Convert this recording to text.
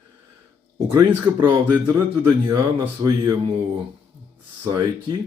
Українська правда, інтернет-видання на своєму сайті.